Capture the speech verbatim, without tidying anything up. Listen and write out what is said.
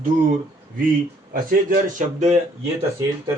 दूर, वी असे जर शब्द येत असेल तर.